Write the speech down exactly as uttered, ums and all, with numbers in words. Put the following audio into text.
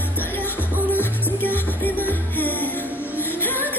떨려오는 숨결이 말해.